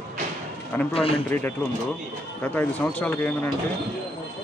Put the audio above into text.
Unemployment rate ఎట్లా ఉందో గత 5 సంవత్సరాలుగా ఏంటంటే.